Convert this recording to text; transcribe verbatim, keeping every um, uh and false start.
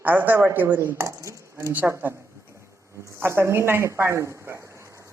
अर्धा वाटी वरई घेतली आणि साबुदाणा घेतला. आता मी नाही पाणी उकळाले.